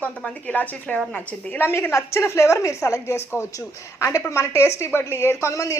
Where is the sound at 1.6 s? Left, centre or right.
Left.